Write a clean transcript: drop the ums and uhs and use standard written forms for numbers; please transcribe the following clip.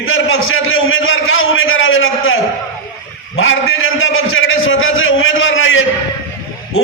इतर पक्षातले उमेदवार का उभे करावे लागतात? भारतीय जनता पक्षाकडे स्वतःचे उमेदवार नाहीयेत.